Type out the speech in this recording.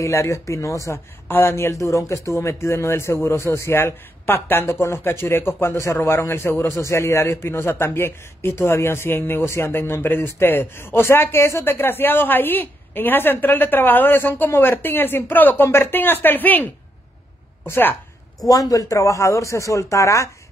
Hilario Espinosa, a Daniel Durón, que estuvo metido en lo del Seguro Social, pactando con los cachurecos cuando se robaron el Seguro Social, Hilario Espinosa también, y todavía siguen negociando en nombre de ustedes. O sea que esos desgraciados ahí, en esa central de trabajadores, son como Bertín el Sinprodo, con Bertín hasta el fin. O sea, ¿cuándo el trabajador se soltará?